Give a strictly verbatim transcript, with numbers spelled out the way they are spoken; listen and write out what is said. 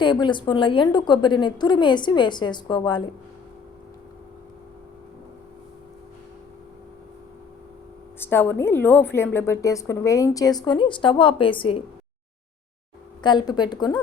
Table స్పూన్ల ఎండు కొబ్బరిని తురిమేసి వేసేసుకోవాలి. స్టవ్ని లో ఫ్లేమ్లో పెట్టేసుకుని వేయించేసుకొని స్టవ్ ఆపేసి కలిపి పెట్టుకున్న.